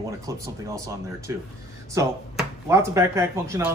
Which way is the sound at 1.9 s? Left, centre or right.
Centre.